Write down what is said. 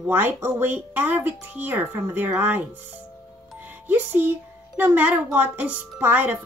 Wipe away every tear from their eyes. You see, no matter what, in spite of